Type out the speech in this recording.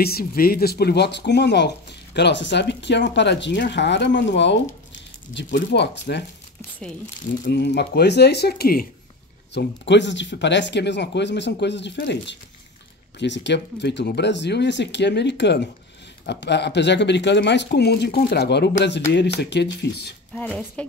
Space Invaders Polyvox com manual. Carol, você sabe que é uma paradinha rara manual de Polyvox, né? Sei. Uma coisa é isso aqui. São coisas diferentes. Parece que é a mesma coisa, mas são coisas diferentes. Porque esse aqui é feito no Brasil e esse aqui é americano. Apesar que o americano é mais comum de encontrar. Agora o brasileiro, isso aqui é difícil. Parece que é